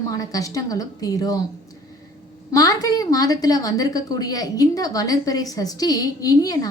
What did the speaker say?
கஷ்டங்களும் தீரும். மார்கழி மாதத்துல வந்திருக்கக்கூடிய இந்த வளர்பிறை சஷ்டி இனிய.